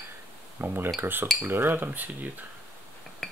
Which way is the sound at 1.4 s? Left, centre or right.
Right.